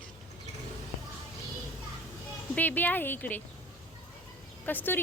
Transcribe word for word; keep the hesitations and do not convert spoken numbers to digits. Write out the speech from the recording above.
Baby आहे इकडे. कस्तुरी.